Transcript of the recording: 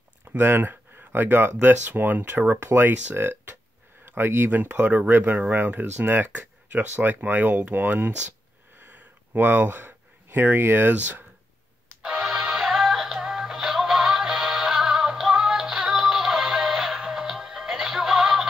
Then I got this one to replace it. I even put a ribbon around his neck, just like my old ones. Well, here he is.